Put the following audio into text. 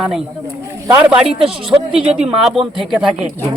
নেই। তার বাড়িতে সত্যি যদি মা বোন থেকে থাকে।